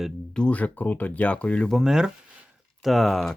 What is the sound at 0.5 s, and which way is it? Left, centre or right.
Speech, left.